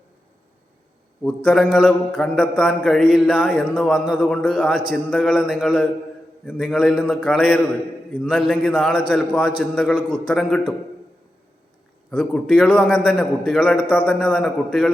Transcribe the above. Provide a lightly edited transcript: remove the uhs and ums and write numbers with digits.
ഉത്തരങ്ങൾ കണ്ടെത്താൻ കഴിയില്ല എന്ന് വന്നതുകൊണ്ട് ആ ചിന്തകളെ നിങ്ങളിൽ നിന്ന് കളയരുത്. ഇന്നല്ലെങ്കിൽ നാളെ ചിലപ്പോൾ ആ ചിന്തകൾക്ക് ഉത്തരം കിട്ടും. അത് കുട്ടികളും അങ്ങനെ തന്നെ. കുട്ടികളെടുത്താൽ തന്നെ കുട്ടികൾ.